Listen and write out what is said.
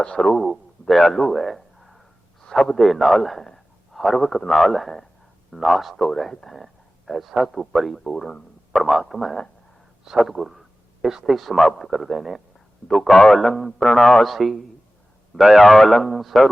سروپ دیالو ہے، سب دے نال ہے، ہر وقت نال ہے، ناس توں رہت ہے، ایسا توں پری پورن پرماتما ہے۔ ستگر اس تے سماپت کردے نیں، دکالں پرناسی دیالں۔